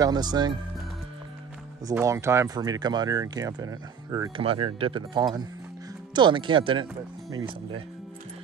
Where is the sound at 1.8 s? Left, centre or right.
Centre.